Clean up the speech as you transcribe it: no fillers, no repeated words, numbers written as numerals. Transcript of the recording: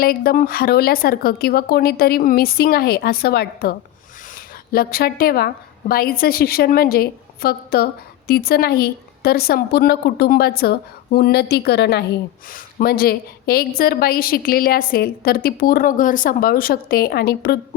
एकदम हरवल्यासारखं किंवा कोणीतरी मिसिंग आहे असं वाटतं. लक्षात ठेवा, बाईचं शिक्षण म्हणजे फक्त तिचं नाही तर संपूर्ण कुटुंबाचं उन्नतीकरण आहे. म्हणजे एक जर बाई शिकलेली असेल तर ती पूर्ण घर सांभाळू शकते आणि.